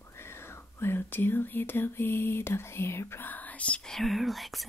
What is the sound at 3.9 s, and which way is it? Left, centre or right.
Speech, centre.